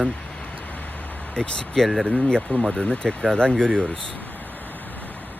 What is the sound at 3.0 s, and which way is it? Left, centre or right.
Speech, left.